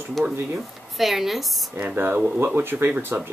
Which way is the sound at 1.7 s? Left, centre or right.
Right.